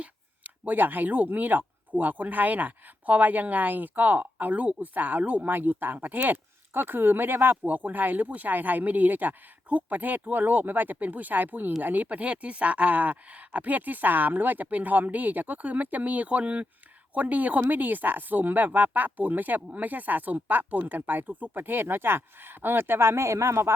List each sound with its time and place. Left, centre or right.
0.0 s speech: right